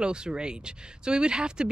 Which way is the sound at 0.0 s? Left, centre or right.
Right.